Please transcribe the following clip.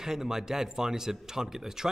Came that my dad finally said, time to get those